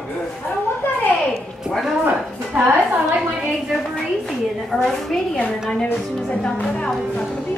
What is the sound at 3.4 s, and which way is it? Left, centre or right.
A woman's voice, centre.